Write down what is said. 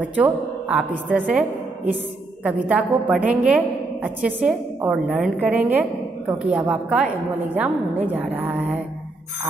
बच्चों, आप इस तरह से इस कविता को पढ़ेंगे अच्छे से और लर्न करेंगे, क्योंकि अब आपका एनुअल एग्ज़ाम होने जा रहा है।